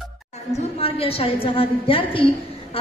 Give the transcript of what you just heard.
कांजूरमार्ग या शाळेचा हा विद्यार्थी.